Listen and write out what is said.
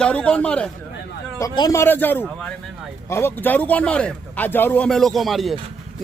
ઝાડુ કોણ મારે? તો કોણ મારે ઝાડુ? હવે ઝાડુ કોણ મારે? આ ઝાડુ અમે લોકો મારીએ.